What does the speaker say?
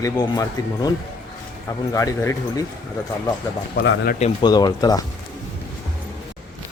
बोंब मारतील म्हणून आपण गाडी घरी ठेवली. आता चाललो आपल्या बाप्पाला आणायला टेम्पोजवळ. चला.